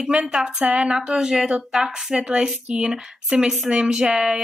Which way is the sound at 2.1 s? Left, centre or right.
Right.